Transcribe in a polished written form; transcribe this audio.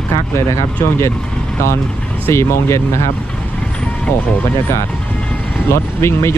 คักเลยนะครับ ช่วงเย็นตอน4 โมงเย็นนะครับ โอ้โห บรรยากาศ รถวิ่งไม่หยุด